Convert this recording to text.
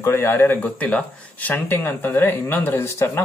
ಯಾರ್ಯಾರಿಗೆ ಗೊತ್ತಿಲ್ಲ, ಶಂಟಿಂಗ್ ಅಂತಂದ್ರೆ ಇನ್ನೊಂದು ರೆಸಿಸ್ಟರ್ನ.